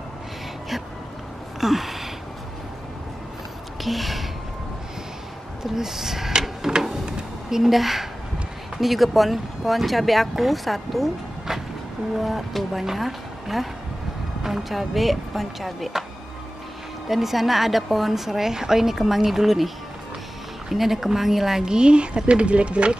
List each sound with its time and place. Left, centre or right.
1.6 s a sound: centre
3.8 s gasp: centre
5.6 s drawer open or close: centre
8.7 s speech: centre
17.1 s a woman's voice: centre; by 22.9 s right